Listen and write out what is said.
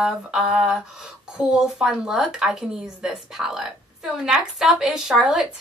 Of a cool, fun look, I can use this palette. So next up is Charlotte.